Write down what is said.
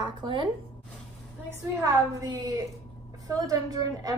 Jacqueline. Next we have the Philodendron